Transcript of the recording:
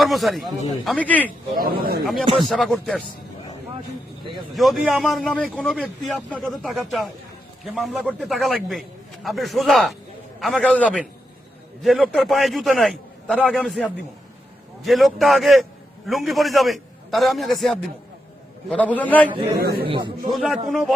কর্মচারী। আমি কি? আমি আপনার সেবা করতে আসছি। যদি আমার নামে কোনো ব্যক্তি আপনার কাছে টাকা চায় যে মামলা করতে টাকা লাগবে, আপনি সোজা আমার কাছে যাবেন। যে লোকটার পায়ে জুতো নাই তারা আগে আমি চেয়ার দিব। যে লোকটা আগে লুঙ্গি পরে যাবে তারা আমি আগে চেয়ার দিব। কথা বুঝেন নাই? সোজা কোনো।